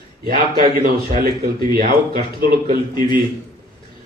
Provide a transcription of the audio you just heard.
ಯಾಕಾಗಿ ನಾವು ಶಾಲೆ ಕಲ್ತೀವಿ, ಯಾವ ಕಷ್ಟದೊಳಗೆ ಕಲ್ತೀವಿ.